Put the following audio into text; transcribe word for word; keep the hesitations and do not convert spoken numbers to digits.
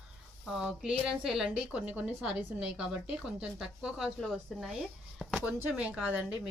Clearance sale అండి. కొన్ని కొన్ని సారీస్ ఉన్నాయి కాబట్టి కొంచెం తక్కువ కాస్ట్లో వస్తున్నాయి. కొంచెం ఏం కాదండి.